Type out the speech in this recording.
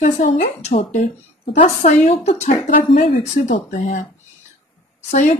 कैसे होंगे? छोटे तथा संयुक्त छत्रक में विकसित होते हैं। संयुक्त।